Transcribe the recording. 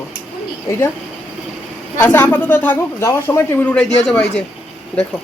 এইটা আচ্ছা আপাতত থাকুক, যাওয়ার সময় টেবিল উড়াই দিয়ে যাবো। এই যে দেখো।